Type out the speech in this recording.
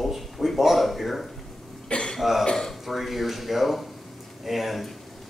We bought up here 3 years ago, and